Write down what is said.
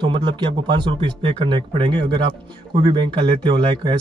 तो मतलब कि आपको 500 रुपीज़ पे करने पड़ेंगे अगर आप कोई भी बैंक का लेते हो, लाइक।